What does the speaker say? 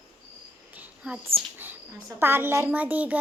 आज पार्लरमध्ये.